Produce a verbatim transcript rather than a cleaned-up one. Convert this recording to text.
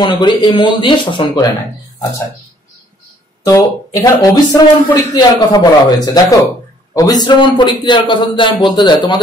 মনে করি, এই মূল দিয়ে শোষণ করে নেয়। আচ্ছা, তো এখানে অভিস্রবণ প্রক্রিয়ার কথা বলা হয়েছে। দেখো, অভিস্রবণ প্রক্রিয়ার কথা যদি আমি বলতে যাই, তোমাদের।